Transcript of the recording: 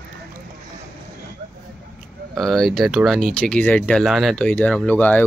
इधर थोड़ा नीचे की साइड ढलान है तो इधर हम लोग आए।